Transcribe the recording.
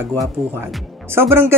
Kagwapuhan. Sobrang